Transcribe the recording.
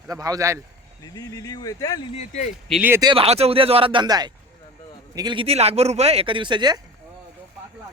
आता भाव जाईल. लिली लिली येते, लिली येते. लिली येते. भावाचा उद्या जोरात धंदा आहे. निखिल, किती लाखभर रुपये एका दिवसाचे?